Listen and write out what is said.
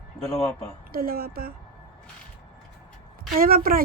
Dalawa pa. Dalawa pa. I have a price.